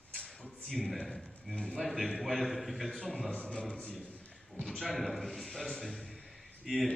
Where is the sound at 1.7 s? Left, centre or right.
Centre.